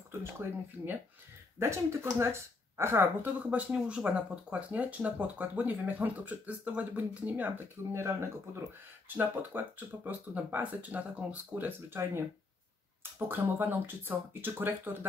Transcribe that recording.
W którymś kolejnym filmie. Dajcie mi tylko znać, aha, bo tego chyba się nie używa na podkład, nie? Czy na podkład, bo nie wiem, jak mam to przetestować, bo nigdy nie miałam takiego mineralnego pudru. Czy na podkład, czy po prostu na bazę, czy na taką skórę zwyczajnie pokremowaną, czy co. I czy korektor